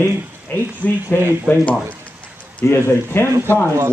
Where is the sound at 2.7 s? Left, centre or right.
Left.